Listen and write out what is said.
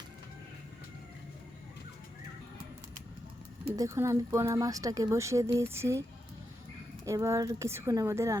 দেখুন, আমি পোনা মাছটাকে বসিয়ে দিয়েছি। এবার কিছুক্ষণের মধ্যে রান্না।